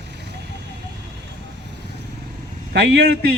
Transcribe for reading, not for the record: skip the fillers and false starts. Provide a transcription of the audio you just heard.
கையெழுத்து.